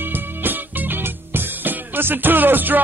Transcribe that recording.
Listen to those drums.